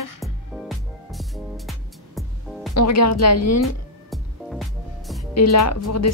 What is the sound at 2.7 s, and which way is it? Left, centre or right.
Speech, left.